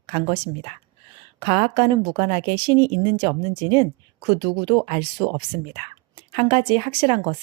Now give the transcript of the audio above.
간 것입니다. 과학과는 무관하게 신이 있는지 없는지는 그 누구도 알 수 없습니다. 한 가지 확실한 것은